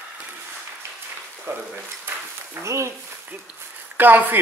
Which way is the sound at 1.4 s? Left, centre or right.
Right.